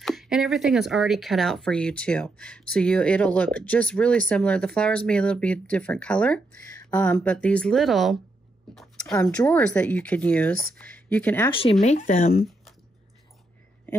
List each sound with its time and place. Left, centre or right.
0.0 s speech: centre
8.7 s a sound: centre
9.1 s speech: centre
11.8 s speech: left